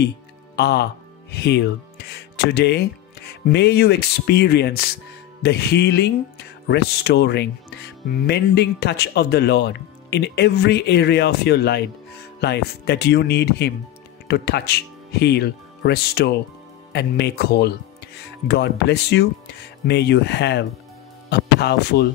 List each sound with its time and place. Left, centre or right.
0.6 s speech: left